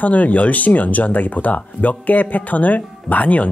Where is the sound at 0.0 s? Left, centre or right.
Left.